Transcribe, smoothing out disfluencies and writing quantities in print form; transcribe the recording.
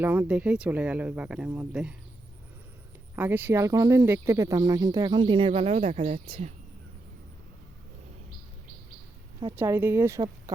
আমার দেখেই চলে গেল ওই বাগানের মধ্যে। আগে শিয়াল কোনোদিন দেখতে পেতাম না, কিন্তু এখন দিনের বেলাও দেখা যাচ্ছে। আর চারিদিকে সব।